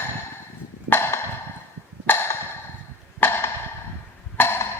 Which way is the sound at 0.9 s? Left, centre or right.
Left.